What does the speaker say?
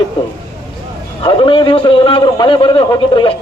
ಇತ್ತು. 15 ದಿವಸ ಏನಾದ್ರೂ ಮಳೆ ಬರದೆ ಹೋಗಿದ್ರೆ ಎಷ್ಟು.